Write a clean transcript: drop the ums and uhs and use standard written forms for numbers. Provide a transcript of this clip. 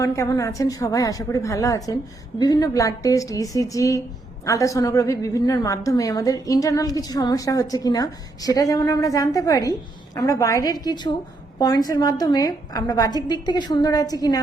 কেমন আছেন সবাই? আশা করি ভালো আছেন। বিভিন্ন blood test, ECG, ultrasonography বিভিন্ন মাধ্যমে আমাদের ইন্টারনাল কিছু সমস্যা হচ্ছে কিনা সেটা যেমন আমরা জানতে পারি, আমরা বাইরের কিছু পয়েন্টসের মাধ্যমে আমরা বাহ্যিক দিক থেকে সুন্দর আছি কিনা।